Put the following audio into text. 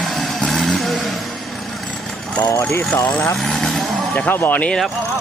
บ่อที่สองนะครับ จะเข้าบ่อนี้นะครับ